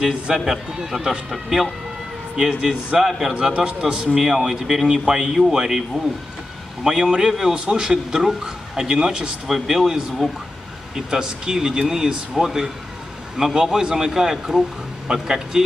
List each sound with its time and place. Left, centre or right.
0.3 s a man's voice: centre
2.3 s a man's voice: right
3.0 s a man's voice: centre
3.3 s a man's voice: right